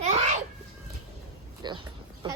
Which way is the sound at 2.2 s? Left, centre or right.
Centre.